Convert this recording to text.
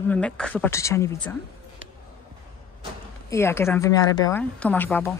Myk, wybaczycie, ja nie widzę. I jakie tam wymiary były? Tu masz, babo.